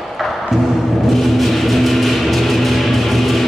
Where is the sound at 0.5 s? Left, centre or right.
Centre.